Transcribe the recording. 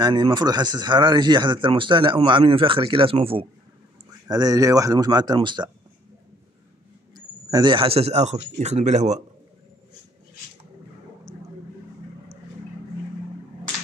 يعني المفروض حساس حراري يجي حتى الترموستات، لا هم عاملينه في آخر ال culasse من فوق. هذا جاي واحد مش مع الترموستات. هذا حساس آخر يخدم بالهواء.